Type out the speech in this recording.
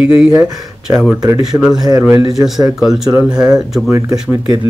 गई है, चाहे वो ट्रेडिशनल है, रिलीजियस है, कल्चरल है, जम्मू एंड कश्मीर के।